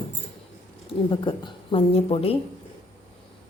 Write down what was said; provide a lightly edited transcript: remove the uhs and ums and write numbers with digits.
നമുക്ക് മഞ്ഞൾപ്പൊടി.